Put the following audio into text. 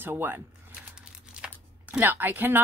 to 1. Now, I cannot